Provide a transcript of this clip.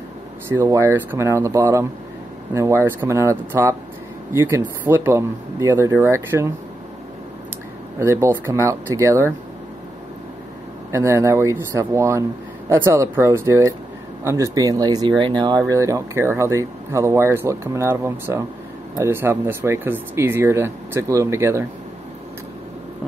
See the wires coming out on the bottom and then wires coming out at the top. You can flip them the other direction, or they both come out together. And then that way you just have one. That's how the pros do it. I'm just being lazy right now. I really don't care how the wires look coming out of them, so I just have them this way because it's easier to glue them together.